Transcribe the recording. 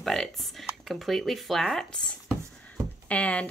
But it's completely flat. And